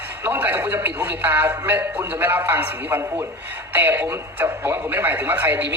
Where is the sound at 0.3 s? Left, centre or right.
Right.